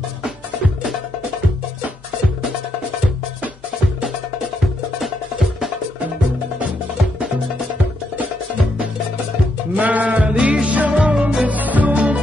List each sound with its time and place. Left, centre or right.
9.8 s music: right
11.4 s music: right